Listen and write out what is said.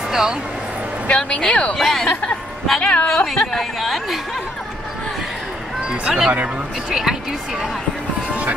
Still filming you. Yes. Lots of filming going on. Do you see the hot air balloons? I do see the hot air balloons.